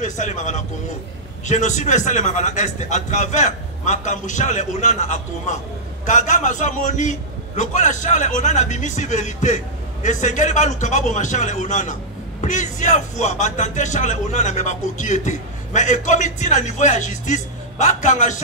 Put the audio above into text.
Esalemaka na Congo, génocide oyo esalemaka na Est, à travers makambo Charles Onana akoma. Kagame azwa moni lokola Charles Onana abimisi vérité, esengeli baluka baboma Charles Onana. Plusieurs fois batenter Charles Onana, mais bakoki ye te. Mais ekomi ntina niveau ya justice, bakanga.